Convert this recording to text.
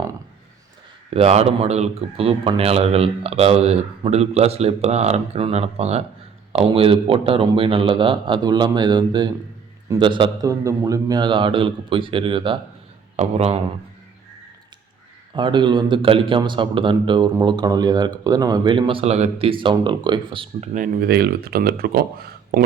இது ஆடு மாடுகளுக்கு புது பண்ணையாளர்கள், அதாவது மிடில் கிளாஸில் இப்போ தான் ஆரம்பிக்கணும்னு நினப்பாங்க. அவங்க இது போட்டால் ரொம்ப நல்லதாக. அதுவும் இல்லாமல் இது வந்து இந்த சத்து வந்து முழுமையாக ஆடுகளுக்கு போய் சேர்கிறதா, அப்புறம் ஆடுகள் வந்து கழிக்காமல் சாப்பிடுதான்ட்டு ஒரு முழு காணொலியாக தான் இருக்க போது. நம்ம வேலி மசாலா கத்தி சவுண்டல் கோய் ஃபஸ்ட் 29 விதைகள் விற்றுட்டு வந்துட்ருக்கோம்.